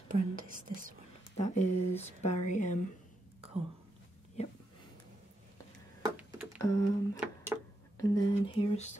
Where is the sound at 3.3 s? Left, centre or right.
Centre.